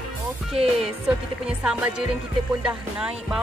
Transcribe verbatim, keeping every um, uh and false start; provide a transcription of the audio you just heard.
Okey, so kita punya sambal jering kita pun dah naik.